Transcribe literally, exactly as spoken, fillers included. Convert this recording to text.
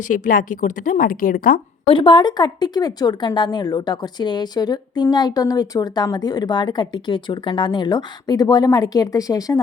ഷേപ്പിലാക്കി കൊടുത്തിട്ട് മടക്കിയെടുക്കാം. ഒരുപാട് കട്ടിക്ക് വെച്ച് കൊടുക്കണ്ടെന്നേ ഉള്ളൂ കേട്ടോ. കുറച്ച് ലേശം ഒരു തിന്നായിട്ടൊന്ന് വെച്ച് കൊടുത്താൽ മതി, ഒരുപാട് കട്ടിക്ക് വെച്ച് കൊടുക്കണ്ടെന്നേ ഉള്ളൂ. അപ്പോൾ ഇതുപോലെ മടക്കിയെടുത്ത ശേഷം.